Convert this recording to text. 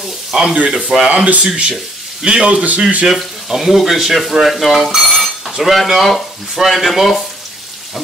I'm doing the fry. I'm the sous chef. Leo's the sous chef. I'm Morgan's chef right now. So right now, I'm frying them off. I'm